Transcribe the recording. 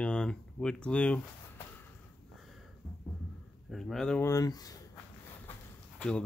On wood glue. There's my other one. Do a little